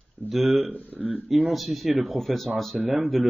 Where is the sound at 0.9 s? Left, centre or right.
Right.